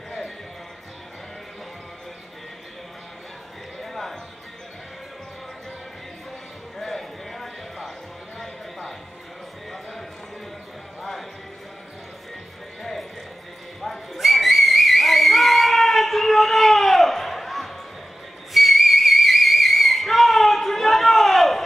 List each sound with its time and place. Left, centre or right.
3.8 s horse: centre
6.8 s a sound: centre
11.0 s basketball bounce: centre
13.7 s whistle: centre